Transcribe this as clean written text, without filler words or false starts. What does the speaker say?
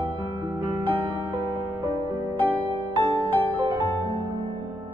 (no speech)